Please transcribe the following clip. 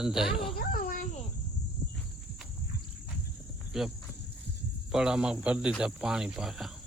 અંધારો. પડામાં ભરી દીધા પાણી પાછા.